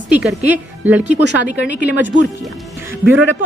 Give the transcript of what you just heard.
करके लड़की को शादी करने के लिए मजबूर किया। Bureau report.